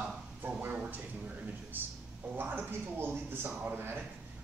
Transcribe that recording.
For where we're taking our images. A lot of people will leave this on automatic.